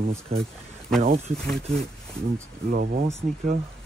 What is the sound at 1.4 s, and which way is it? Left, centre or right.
Speech, centre.